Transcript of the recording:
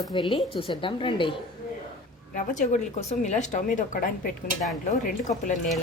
వెళ్ళి చూసేద్దాం రండి. రవ్వ చెగోడీల కోసం ఇలా స్టవ్ మీద ఒక కడాయిని పెట్టుకుని దాంట్లో 2 కప్పుల నీళ్ళ.